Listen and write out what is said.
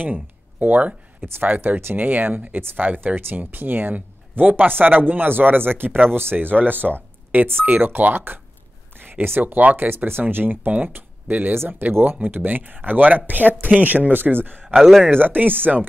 Or it's 5:13 a.m., it's 5:13 p.m. Vou passar algumas horas aqui para vocês, olha só. It's 8 o'clock. Esse o'clock é a expressão de em ponto. Beleza, pegou, muito bem. Agora, pay attention, meus queridos learners, atenção.